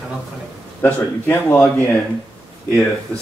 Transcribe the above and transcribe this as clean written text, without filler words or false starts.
Cannot connect. That's right. You can't log in if the